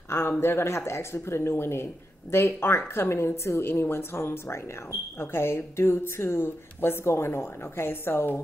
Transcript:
They're going to have to actually put a new one in. They aren't coming into anyone's homes right now, okay, due to what's going on, okay? So